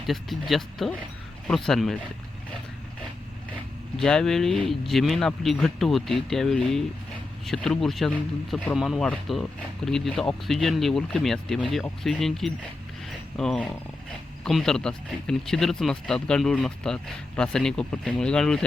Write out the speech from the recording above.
जास्तीत जास्त प्रोत्साहन मिळते. ज्यावेळी जमीन आपली घट्ट होती, त्यावेळी शत्रुबुरशांचं प्रमाण वाढतं, कारण की तिथं ऑक्सिजन लेवल कमी असते, म्हणजे ऑक्सिजनची कमतरता असते, कारण छिद्रच नसतात, गांडूळ नसतात. रासायनिक वापरल्यामुळे गांडूळ.